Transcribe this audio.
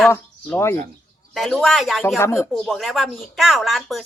รออีก แต่รู้ว่าอย่างเดียว สองสามมื้อ คือปู่บอกแล้วว่ามี9 ล้านเปอร์